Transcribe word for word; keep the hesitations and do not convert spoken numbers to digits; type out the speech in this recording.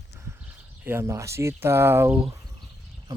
Ayan, mga sitaw.